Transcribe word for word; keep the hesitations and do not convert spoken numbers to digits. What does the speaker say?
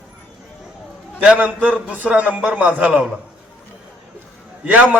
त्यानंतर दुसरा नंबर माझा लावला. या.